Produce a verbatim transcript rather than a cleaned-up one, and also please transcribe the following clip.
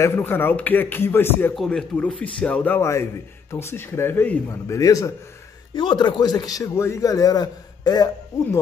No canal, porque aqui vai ser a cobertura oficial da live. Então se inscreve aí, mano, beleza? E outra coisa que chegou aí, galera, é o